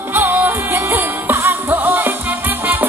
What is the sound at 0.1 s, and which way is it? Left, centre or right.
Music, right.